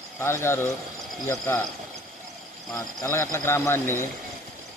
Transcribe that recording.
Sir గారు ఈ యొక్క మా తెల్లగట్ల గ్రామాన్ని.